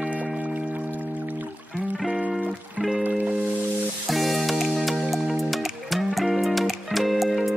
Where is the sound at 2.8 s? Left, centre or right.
Right.